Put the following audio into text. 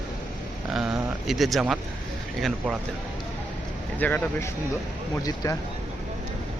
ঈদের জামাত এখানে পড়াতেন। এই জায়গাটা বেশ সুন্দর, মসজিদটা।